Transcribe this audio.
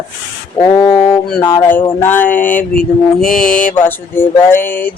ওম নারায়ণায় বিদ্মহে বাসুদেবায়।